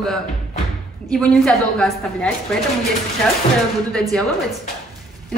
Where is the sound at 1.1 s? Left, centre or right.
Centre.